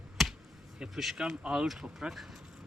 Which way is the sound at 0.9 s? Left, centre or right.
Centre.